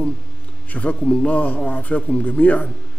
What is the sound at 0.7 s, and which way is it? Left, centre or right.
A man's voice, left.